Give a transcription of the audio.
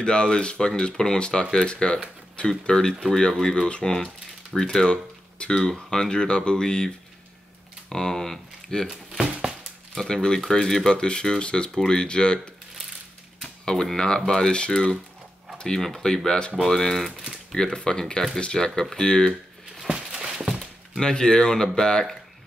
Dollars, fucking just put them on StockX. Got 233, I believe it was from retail 200, I believe. Yeah, nothing really crazy about this shoe. It says pull to eject. I would not buy this shoe to even play basketball in. You got the fucking Cactus Jack up here. Nike Air on the back.